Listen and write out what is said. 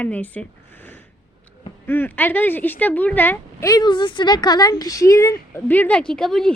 Neyse. Arkadaşlar işte burada en uzun süre kalan kişinin 1 dakika boyunca.